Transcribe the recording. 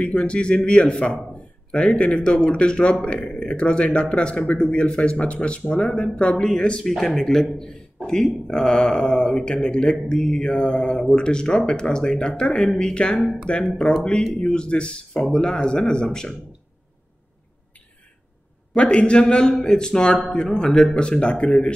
Frequencies in V alpha, right? And if the voltage drop across the inductor as compared to V alpha is much, much smaller, then probably yes, we can neglect the voltage drop across the inductor, and we can then probably use this formula as an assumption. But in general, it's not, 100% accurate.